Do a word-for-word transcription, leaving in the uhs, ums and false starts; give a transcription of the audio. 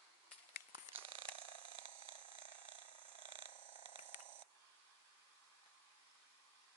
(no speech)